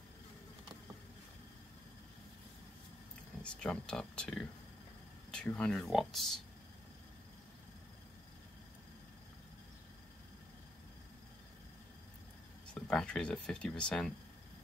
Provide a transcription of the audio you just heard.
It's jumped up to 200 watts. So the battery is at 50%.